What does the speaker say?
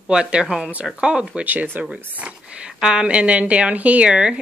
what their homes are called, which is a roost. And then down here